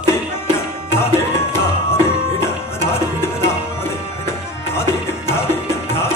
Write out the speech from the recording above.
(no speech)